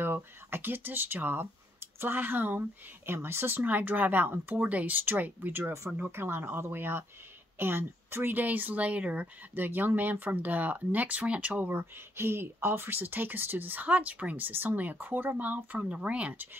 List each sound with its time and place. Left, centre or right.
0.0 s speech: right
11.8 s speech: right